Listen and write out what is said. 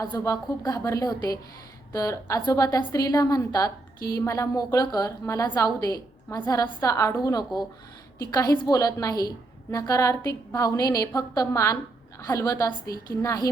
आजोबा खूप घाबरले होते. तर आजोबा त्या स्त्रीला म्हणतात की मला मोकळं कर, मला जाऊ दे, माझा रस्ता अडवू नको. ती काहीच बोलत नाही, नकारात्मक भावनेने फक्त मान हलवत असती की नाही.